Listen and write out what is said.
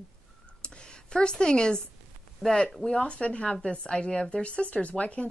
First thing is that we often have this idea of they're sisters. Why can't